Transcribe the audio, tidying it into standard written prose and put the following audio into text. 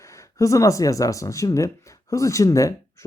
Hızı nasıl yazarsınız? Şimdi hız içinde